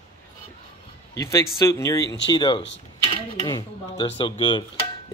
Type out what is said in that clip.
You fix soup and you're eating Cheetos. They're so good.